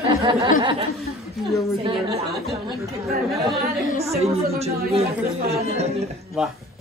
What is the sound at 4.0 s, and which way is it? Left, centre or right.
Speech, right.